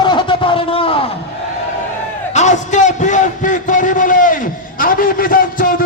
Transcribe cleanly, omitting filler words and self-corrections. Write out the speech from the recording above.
হতে পারে না। আজকে বিএনপি করি বলেই আমি মিজান চৌধুরী।